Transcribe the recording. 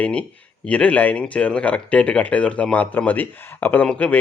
ഇനി ഈ ഒരു ലൈനിങ് ചേർന്ന് കറക്റ്റായിട്ട് കട്ട് ചെയ്ത് കൊടുത്താൽ മാത്രം മതി. അപ്പോൾ നമുക്ക്.